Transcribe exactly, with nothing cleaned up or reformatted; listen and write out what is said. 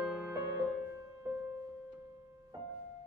(no speech)